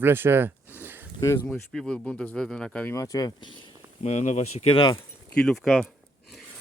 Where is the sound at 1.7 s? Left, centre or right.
Centre.